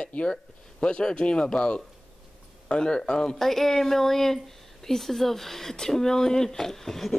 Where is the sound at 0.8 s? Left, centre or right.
Centre.